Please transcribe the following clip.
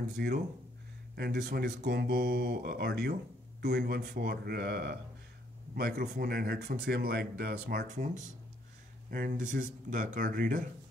0, and this one is combo audio, 2-in-1 for microphone and headphone, same like the smartphones. And this is the card reader.